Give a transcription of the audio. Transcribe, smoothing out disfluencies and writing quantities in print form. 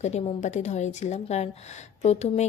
মোমবাতি ধরিয়েছিলাম, কারণ প্রথমে।